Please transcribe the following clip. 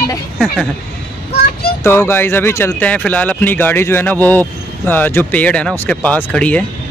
तो गाइस अभी चलते हैं, फ़िलहाल अपनी गाड़ी जो है ना वो जो पेड़ है ना उसके पास खड़ी है।